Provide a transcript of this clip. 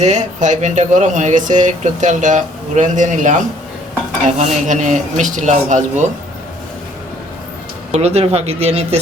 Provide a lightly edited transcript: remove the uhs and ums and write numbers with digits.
Fry প্যানটা গরম হয়ে গেছে, একটু তেলটা ঘুরান দিয়ে নিলাম। এখন এখানে মিষ্টি লাউ ভাজবো। হলুদের ফাঁকি দিয়ে নিতে।